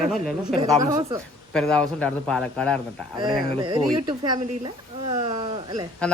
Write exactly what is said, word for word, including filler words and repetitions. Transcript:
അല്ലല്ലോ, പെരതാമസം പെരതാമസം ഉണ്ടായിരുന്നു, പാലക്കാടായിരുന്നു കേട്ടോ. അവിടെ ഞങ്ങൾ പോയി. യൂട്യൂബ് ഫാമിലിയിലെ അല്ലേ?